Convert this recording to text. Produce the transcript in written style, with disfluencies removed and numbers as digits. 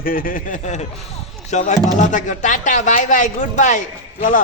সবাই ভালো থাকো, tata, bye bye, good bye. বলো।